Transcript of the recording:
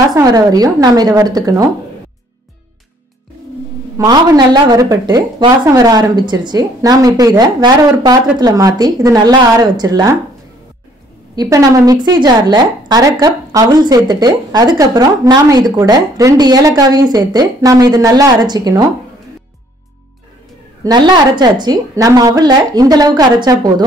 வாசம் வர வரையும் நாம் இதை வறுத்துக்கணும். மாவு நல்லா வறுபட்டு வாசம் வர ஆரம்பிச்சிருச்சு. நாம் இப்போ இதை வேற ஒரு பாத்திரத்தில் மாற்றி இது நல்லா ஆற வச்சிடலாம். இப்போ நம்ம மிக்சி ஜாரில் அரை கப் அவல் சேர்த்துட்டு அதுக்கப்புறம் நாம் இது கூட 2 ஏலக்காவையும் சேர்த்து நாம் இது நல்லா அரைச்சிக்கணும். நல்லா அரைச்சாச்சு. நம்ம அவலை இந்த அளவுக்கு அரைச்சா போதும்.